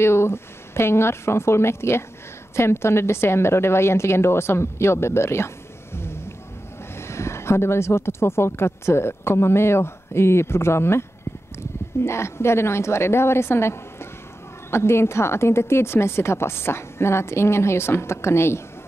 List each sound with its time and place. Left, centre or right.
0.0 s speech: left
5.9 s music: left
7.0 s speech: left